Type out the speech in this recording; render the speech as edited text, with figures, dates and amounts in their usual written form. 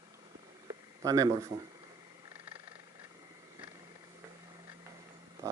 Πανέμορφο.